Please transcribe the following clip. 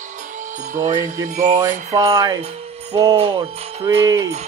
Keep going, keep going. 5, 4, 3,